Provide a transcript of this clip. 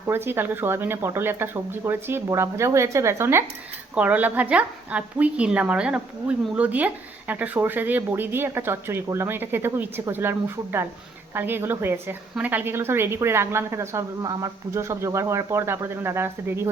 করেছি কালকে সোয়াবিনে পটলে একটা সবজি করেছি, বড়া ভাজাও হয়েছে বেসনে, করলা ভাজা, আর পুঁই কিনলাম আরও জানো, পুঁই মূলো দিয়ে একটা সর্ষে দিয়ে বড়ি দিয়ে একটা চচ্চড়ি করলাম, মানে এটা খেতে খুব ইচ্ছে করছিলো, আর মুসুর ডাল। কালকে এগুলো হয়েছে, মানে কালকে এগুলো সব রেডি করে রাখলাম, সব আমার পুজো সব জোগাড় হওয়ার পর তারপরে দেখলাম দাদার আসতে দেরি।